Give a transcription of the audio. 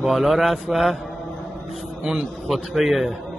بالا رفت و اون خطبه.